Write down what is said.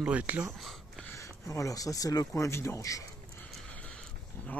On doit être là. Voilà, ça c'est le coin vidange. Voilà.